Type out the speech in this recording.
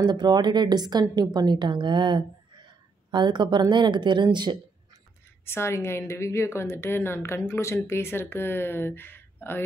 அந்த ப்ராடக்ட்டை டிஸ்கண்டினியூ பண்ணிட்டாங்க. அதுக்கப்புறம் தான் எனக்கு தெரிஞ்சிச்சு. சாரிங்க, இந்த வீடியோவுக்கு வந்துட்டு நான் கன்க்ளூஷன் பேசுகிறதுக்கு.